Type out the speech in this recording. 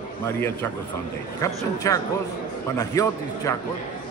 Maria Tsakos Foundation. Captain Tsakos, Panagiotis Tsakos,